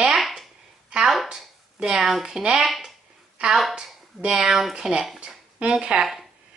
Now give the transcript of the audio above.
Connect, out, down, connect, out, down, connect. Okay.